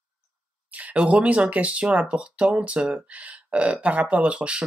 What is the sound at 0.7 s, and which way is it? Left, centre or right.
Speech, right.